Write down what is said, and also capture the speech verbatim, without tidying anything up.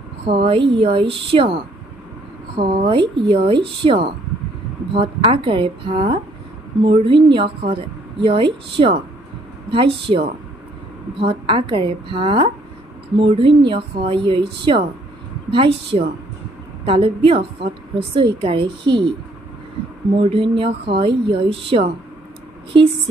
স য় শ, স য় শ। ভট আকাৰে ভা, মূৰ্ধন্য ষ য় শ, ভাষ্য। ভট আকাৰে ভা, মূৰ্ধন্য ষ য় শ, ভাষ্য। তালব্য শত হ্ৰস্ব ইকাৰে শি, মূৰ্ধন্য ষ য় শ, শিষ্য।